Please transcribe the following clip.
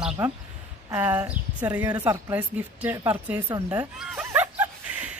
അപ്പം ചെറിയൊരു surprise gift purchase ഉണ്ട്.